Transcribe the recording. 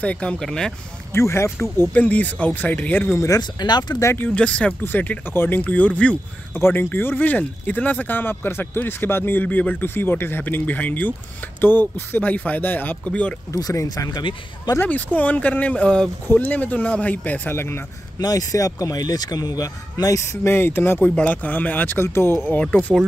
एक काम करना है, you have to open these outside rear view mirrors and after that you just have to set it according to your view, according to your vision. इतना सा काम आप कर सकते हो, जिसके बाद में you will be able to see what is happening behind you. तो उससे भाई फ़ायदा है आपका भी और दूसरे इंसान का भी। मतलब इसको ऑन करने खोलने में तो ना भाई पैसा लगना, ना इससे आपका माइलेज कम होगा, ना इसमें इतना कोई बड़ा काम है। आजकल तो ऑटो फोल्ड।